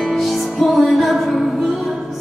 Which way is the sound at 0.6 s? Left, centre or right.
Centre.